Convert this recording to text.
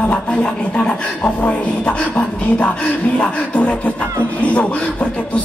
Batalla gritarán como herida, bandida. Mira, tu reto está cumplido, porque tú.